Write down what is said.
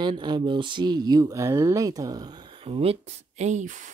And I will see you later with a.